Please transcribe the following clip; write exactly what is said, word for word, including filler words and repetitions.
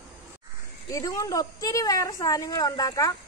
ഇതുകൊണ്ട് ഒത്തിരി വേറെ സാധനങ്ങൾ ഉണ്ടാക്കാം.